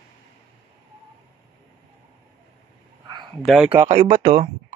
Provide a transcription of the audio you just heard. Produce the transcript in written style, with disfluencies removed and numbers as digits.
Dahil kakaiba to,